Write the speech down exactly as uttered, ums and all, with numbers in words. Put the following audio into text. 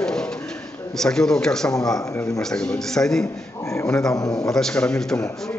先ほどお客様がやりましたけど、実際にお値段も私から見るとも。